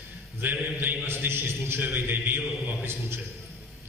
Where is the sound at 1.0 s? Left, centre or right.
Right.